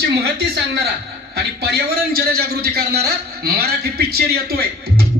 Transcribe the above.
महती सांगणारा आणि पर्यावरण जनजागृती करणारा मराठी पिक्चर येतोय.